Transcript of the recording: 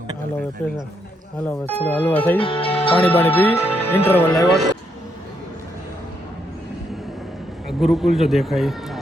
હાલો હવે પૈસા, હાલો હવે થોડો હલવા થઈ, પાણી બાણી પી, ઇન્ટરવલ આવ્યો. આ ગુરુકુલ જો દેખાય.